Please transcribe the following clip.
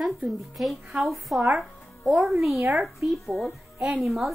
To indicate how far or near people, animals,